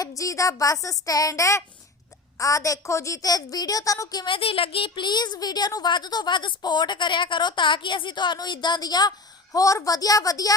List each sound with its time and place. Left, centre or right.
0.0 s a woman's voice: left
4.1 s speech: left
4.9 s a woman's voice: left